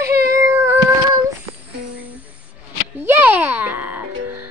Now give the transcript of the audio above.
Hills. Yeah!